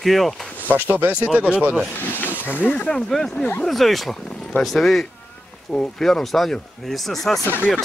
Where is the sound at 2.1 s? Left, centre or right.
Left.